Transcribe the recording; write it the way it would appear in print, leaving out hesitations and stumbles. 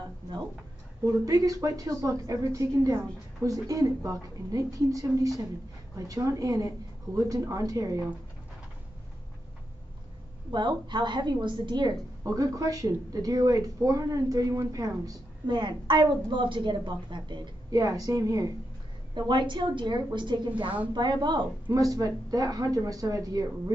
No. Well, the biggest whitetail buck ever taken down was the Annett buck in 1977 by John Annett, who lived in Ontario. Well, how heavy was the deer? Well, good question. The deer weighed 431 pounds. Man, I would love to get a buck that big. Yeah, same here. The white-tailed deer was taken down by a bow. That hunter must have had to get